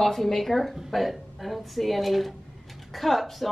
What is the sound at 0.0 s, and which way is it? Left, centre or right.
A woman's voice, centre.